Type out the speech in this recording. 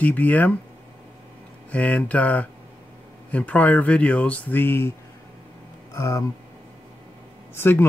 dBm, and in prior videos the signal